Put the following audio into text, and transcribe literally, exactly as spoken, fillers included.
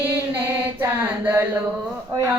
ને ચાંદલો.